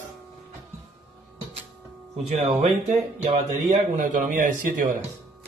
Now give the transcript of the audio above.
Funciona a 220 y a batería con una autonomía de 7 horas.